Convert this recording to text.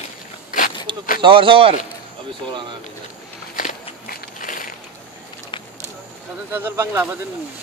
صور صور. أبي صورة أنا. بعدين تنزل بنغلا بعدين.